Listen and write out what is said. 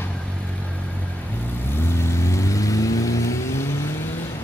(no speech)